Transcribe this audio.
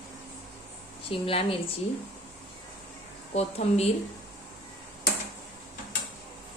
शिमला मिरची, कोथिंबीर.